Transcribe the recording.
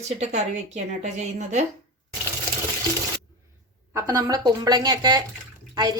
വെച്ചിട്ട് കറി വെക്കുകയാണ് കേട്ടോ ചെയ്യുന്നത്. അപ്പം നമ്മൾ കുമ്പളങ്ങയൊക്കെ.